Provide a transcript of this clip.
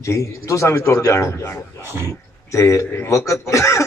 جی، تساں وی ٹر جانا۔ تے وقت۔